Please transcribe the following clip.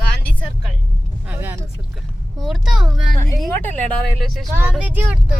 Gandhi circle. ആ, Gandhi circle. Ortho Gandhiji? ഇങ്ങോട്ടല്ലേടാ railway station? Gandhiji ortho?